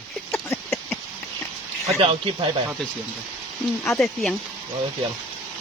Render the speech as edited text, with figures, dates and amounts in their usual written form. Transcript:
เขาจะเอาคลิปไทยไป เอาแต่เสียงไป เอาแต่เสียง เอาแต่เสียง